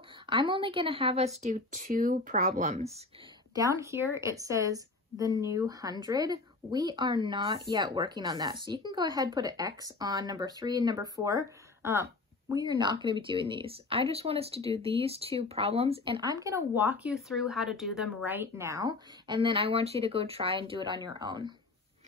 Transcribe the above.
I'm only going to have us do two problems. Down here it says the new 100. We are not yet working on that. So you can go ahead and put an X on number 3 and number 4. We are not going to be doing these. I just want us to do these two problems, and I'm going to walk you through how to do them right now, and then I want you to go try and do it on your own.